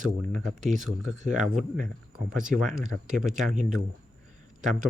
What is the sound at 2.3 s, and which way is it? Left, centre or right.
Speech, centre.